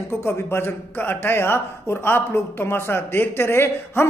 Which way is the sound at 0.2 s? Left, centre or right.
Left.